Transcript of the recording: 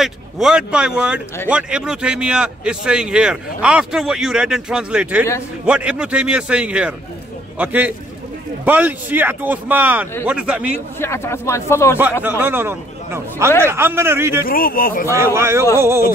Word by word, what Ibn Taymiyyah is saying here. After what you read and translated, yes. What Ibn Taymiyyah is saying here. Okay. Bal Shi'atu Uthman. What does that mean? Shi'atu Uthman, followers of Uthman. No. I'm gonna read it. Group of Uthman.